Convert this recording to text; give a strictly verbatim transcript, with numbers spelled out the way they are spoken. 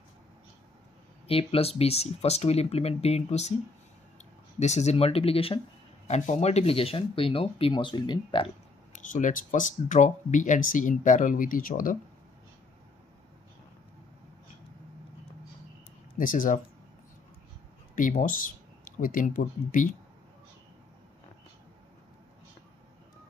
A plus B C. First we'll implement B into C. This is in multiplication, and for multiplication we know P M O S will be in parallel. So let's first draw B and C in parallel with each other. This is a P M O S with input B.